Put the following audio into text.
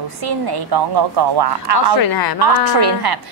先你講嗰個話 Altrincham 啦。 Altrincham。